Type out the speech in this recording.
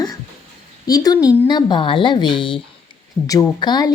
ಇದು ನಿನ್ನ ಬಾಲವೇ? ಜೋಕಾಲಿ.